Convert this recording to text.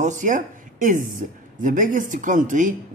روسيا is the biggest country.